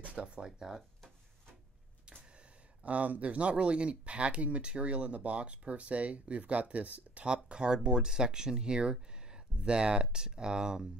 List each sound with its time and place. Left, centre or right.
0.0 s speech: right
0.6 s speech: centre
2.8 s speech: right; by 10.9 s centre